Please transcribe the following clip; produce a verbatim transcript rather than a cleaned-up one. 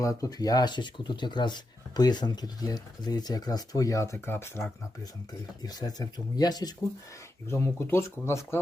Тут в ящичку, тут якраз писанки, тут є, здається, якраз твоя така абстрактна писанка. І, і все це в цьому ящичку, і в тому куточку вона склала.